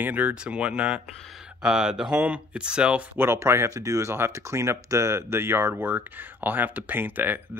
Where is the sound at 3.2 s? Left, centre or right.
Right.